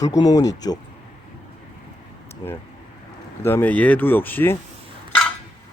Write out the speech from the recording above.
불구멍은 이쪽. 예. 그 다음에 얘도 역시.